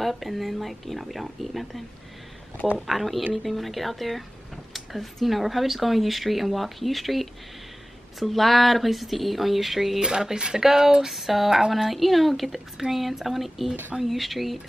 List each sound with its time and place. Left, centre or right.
0.0 s speech: centre
2.9 s speech: centre
9.9 s speech: right; by 14.6 s centre